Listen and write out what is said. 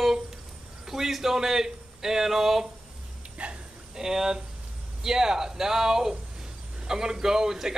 Please donate and all. And yeah, now I'm going to go and take